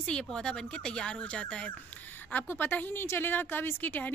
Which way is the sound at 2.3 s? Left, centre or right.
Left.